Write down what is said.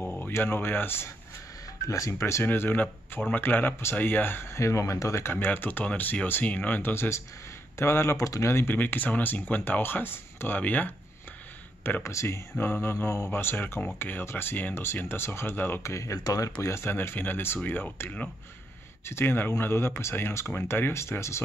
Ya no veas las impresiones de una forma clara, pues ahí ya es momento de cambiar tu tóner sí o sí, ¿no? Entonces te va a dar la oportunidad de imprimir quizá unas 50 hojas todavía, pero pues sí, no va a ser como que otras 100, 200 hojas, dado que el tóner pues ya está en el final de su vida útil, ¿no? Si tienen alguna duda, pues ahí en los comentarios, estoy a sus